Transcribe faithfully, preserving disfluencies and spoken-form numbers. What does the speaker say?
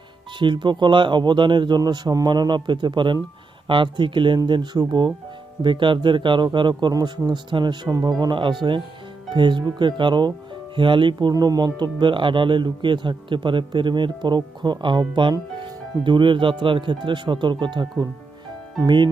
শিল্পকলায় অবদানের জন্য সম্মাননা পেতে পারেন। আর্থিক লেনদেন শুভ। বেকারদের কারো কারো কর্মসংস্থানের সম্ভাবনা আছে। ফেসবুকে কারো হেয়ালিপূর্ণ মন্তব্যের আড়ালে লুকিয়ে থাকতে পারে প্রেমের পরোক্ষ আহ্বান। দূরের যাত্রার ক্ষেত্রে সতর্ক থাকুন। মীন।